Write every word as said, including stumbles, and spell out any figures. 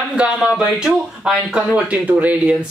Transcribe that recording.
M gamma by two and convert into radians.